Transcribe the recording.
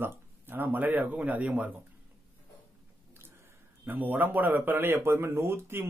தான். ஆனால் மலேரியாவுக்கு கொஞ்சம் அதிகமாக இருக்கும். நம்ம உடம்போட வெப்பநிலை எப்போதுமே 103.